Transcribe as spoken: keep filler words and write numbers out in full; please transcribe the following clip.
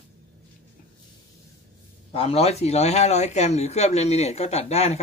สามร้อย สี่ร้อย ห้าร้อย แกรมหรือเคลือบเลมิเนตก็ตัดได้นะครับ